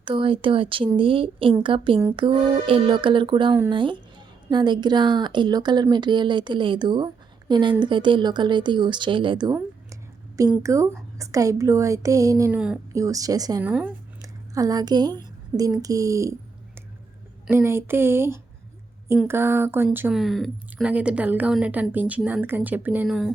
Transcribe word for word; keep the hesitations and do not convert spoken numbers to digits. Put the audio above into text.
తో అయితే వచ్చింది. ఇంకా pink, yellow colour కూడా ఉన్నాయి. నా దగ్గర yellow colour material అయితే లేదు. నేను ఎందుకైతే ఎల్లో కలర్ అయితే యూస్ చేయలేదు. Pink, sky blue అయితే నేను యూస్ చేశాను. అలాగే దీనికి నేనైతే ఇంకా కొంచెం నాకైతే డల్గా ఉన్నట్టు అనిపించింది, అందుకని చెప్పి నేను.